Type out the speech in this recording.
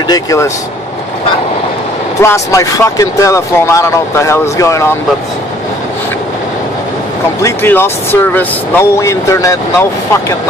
Ridiculous. Plus my fucking telephone, I don't know what the hell is going on, but completely lost service, no internet, no fucking.